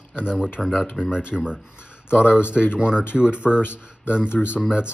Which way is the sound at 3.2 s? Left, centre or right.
Right.